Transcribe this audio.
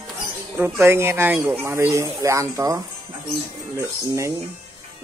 Rute ngene ae kok mari Lek Anto, Lek Ning.